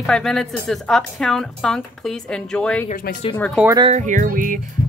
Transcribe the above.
5 minutes. This is Uptown Funk. Please enjoy. Here's my student recorder. Here we